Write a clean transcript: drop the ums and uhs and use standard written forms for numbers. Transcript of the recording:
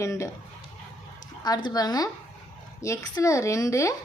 2. அடுத்து பாருங்கள், எக்ஸில் 2.